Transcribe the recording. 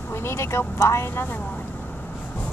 We need to go buy another one.